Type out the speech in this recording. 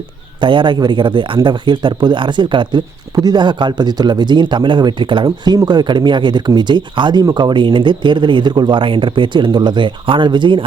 தயாராகி வருகிறது. அந்த வகையில் தற்போது அரசியல் களத்தில் புதிதாக கால் பதித்துள்ள விஜயின் தமிழக வெற்றிக் கழகம் திமுகவை கடுமையாக எதிர்க்கும் விஜய் அதிமுகவோடு இணைந்து தேர்தலை எதிர்கொள்வாரா என்ற பேச்சு எழுந்துள்ளது. ஆனால் விஜயின்